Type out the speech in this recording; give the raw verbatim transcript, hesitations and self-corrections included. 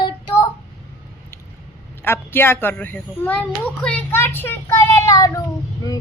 तो आप क्या कर रहे हो? मैं मुख का કરેલાનું.